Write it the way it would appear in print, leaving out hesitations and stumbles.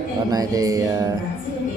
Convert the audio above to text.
Con này thì.